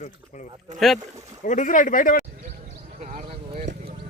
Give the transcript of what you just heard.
ఒకటి రైట్ బయట.